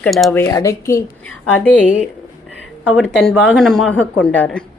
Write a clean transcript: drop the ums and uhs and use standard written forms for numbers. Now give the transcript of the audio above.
கடாவை அடக்கி அதை அவர் தன் வாகனமாக கொண்டார்.